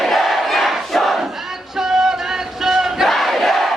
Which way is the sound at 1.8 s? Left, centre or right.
Centre.